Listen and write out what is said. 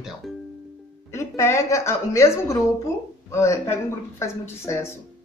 Ele pega o mesmo grupo, pega um grupo que faz muito sucesso.